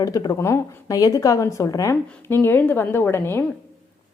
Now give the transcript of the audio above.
எடுத்துகிட்டு இருக்கணும். நான் எதுக்காகன்னு சொல்கிறேன். நீங்கள் எழுந்து வந்த உடனே.